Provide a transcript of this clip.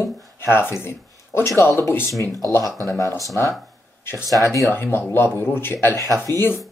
Hafizin. O ki qaldı bu ismin Allah haqqında mənasına. Şeyx Sədi rahimehullah buyurur ki, Əl-Hafiz.